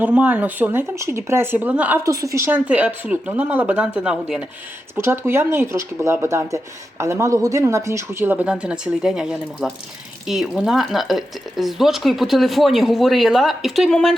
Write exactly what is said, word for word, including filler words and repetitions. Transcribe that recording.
Нормально, все, в неї там що депресія була, вона autosufficiente абсолютно, вона мала badante на години. Спочатку я в неї трошки була badante, але мало годин, вона пізніше хотіла badante на цілий день, а я не могла. І вона на- е, т- з дочкою по телефоні говорила, і в той момент,